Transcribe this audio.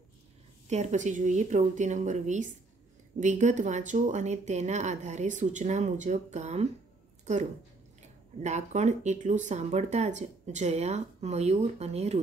ત્યાર પછી જોઈએ પ્રવૃત્તિ નંબર 20. વિગત વાંચો અને તેના આધારે સૂચના મુજબ કામ કરો. ડાકણ એટલું સાંભળતા જ જયા, મયુર અને